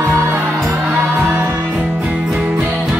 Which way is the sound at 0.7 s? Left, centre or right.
Right.